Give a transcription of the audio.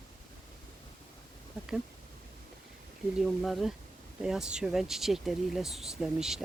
Bakın. Lilyumları beyaz çöven çiçekleriyle süslemişler.